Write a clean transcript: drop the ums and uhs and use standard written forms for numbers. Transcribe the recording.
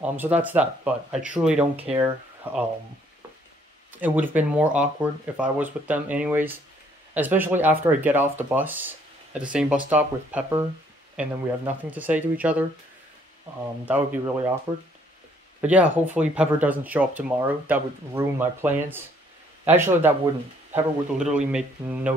So that's that, but I truly don't care. It would have been more awkward if I was with them anyways, especially after I get off the bus at the same bus stop with Pepper, and then we have nothing to say to each other. That would be really awkward. But yeah, hopefully Pepper doesn't show up tomorrow. That would ruin my plans. Actually, that wouldn't. Pepper would literally make no